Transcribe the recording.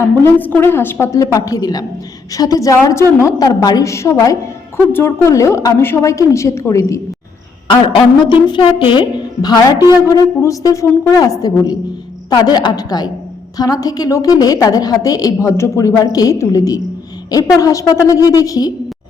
Ambulance করে হাসপাতালে পাঠিয়ে দিলাম। সাথে যাওয়ার জন্য তার বাড়ির সবাই খুব জোর করলেও আমি সবাইকে নিষেধ করে দিই। আর অন্য তিন ফ্ল্যাটের ভাড়াটিয়া ঘরের পুরুষদের ফোন করে আসতে বলি, তাদের আটকাই। থানা থেকে লোক এলে তাদের হাতে এই ভদ্র পরিবারকেই তুলে দিই। এরপর হাসপাতালে গিয়ে দেখি।